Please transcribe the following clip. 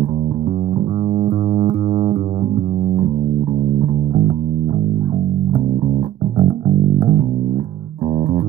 (no speech)